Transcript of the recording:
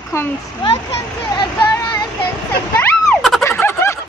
Welcome to Agora Event Center!